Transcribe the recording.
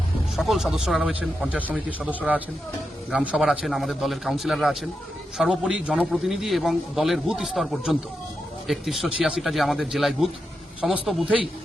সকল সদস্যরা রয়েছেন, পঞ্চায়েত সমিতির সদস্যরা আছেন, গ্রামসভার আছেন, আমাদের দলের কাউন্সিলররা আছেন, সর্বোপরি জনপ্রতিনিধি এবং দলের বুথ স্তর পর্যন্ত 3186টা যে আমাদের জেলায় বুথ, সমস্ত বুথেই।